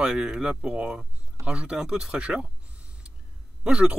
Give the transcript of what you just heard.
Est là pour rajouter un peu de fraîcheur. Moi, je le trouve.